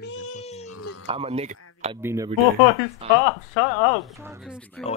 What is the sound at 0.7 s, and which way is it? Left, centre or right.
Cat, left.